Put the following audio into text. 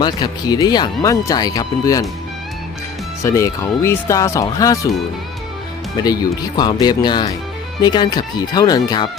มารถขับขี่ได้อย่างมั่นใจครับเพื่อนๆ เสน่ห์ของ V-Star 250 ไม่ได้อยู่ที่ความเรียบง่ายในการขับขี่เท่านั้นครับ